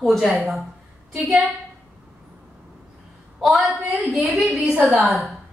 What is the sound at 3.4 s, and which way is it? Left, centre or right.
A woman's voice, centre.